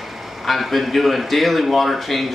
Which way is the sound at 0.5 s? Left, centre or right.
Centre.